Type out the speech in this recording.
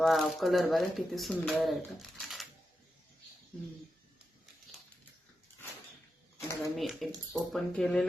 Wow, colour बघा किती सुंदर आहे तो. बघा, मी एक ओपन केलेला.